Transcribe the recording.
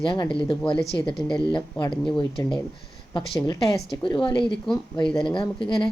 ഞാൻ കണ്ടില്ല, ഇതുപോലെ ചെയ്തിട്ടുണ്ട്, എല്ലാം ഉടഞ്ഞു പോയിട്ടുണ്ടായിരുന്നു. പക്ഷേങ്കിൽ ടേസ്റ്റൊക്കെ ഒരുപോലെ ഇരിക്കും. വഴുതനങ്ങ നമുക്കിങ്ങനെ.